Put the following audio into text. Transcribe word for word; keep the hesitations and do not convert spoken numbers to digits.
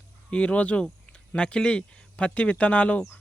ఈరోజు నకిలీ పత్తి విత్తనాలు.